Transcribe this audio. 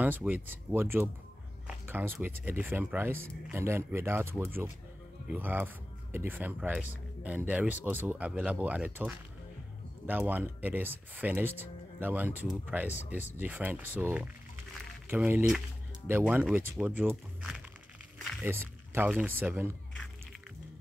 Ones with wardrobe comes with a different price, and then without wardrobe you have a different price. And there is also available at the top. That one, it is finished. That one too, price is different. So currently the one with wardrobe is 1,007.